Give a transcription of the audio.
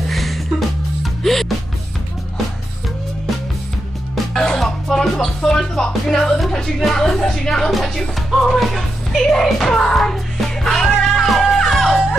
Hold on to the ball, hold on to the ball. Do not let them touch you, do not let them touch you, do not let them touch you. Oh my God. He hates God.